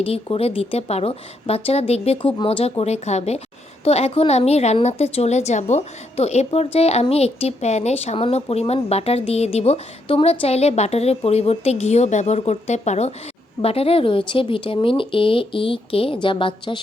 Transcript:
Ready করে দিতে পারো, বাচ্চারা দেখবে খুব মজা করে খাবে। তো এখন আমি রান্নাতে চলে যাব। তো এ পর্যায়ে আমি একটি প্যানে সামান্য পরিমাণ বাটার দিয়ে দিব। তোমরা চাইলে বাটারের পরিবর্তে ঘিও ব্যবহার করতে পারো। বাটারে রয়েছে ভিটামিন এ, ই, কে, যা বাচ্চা।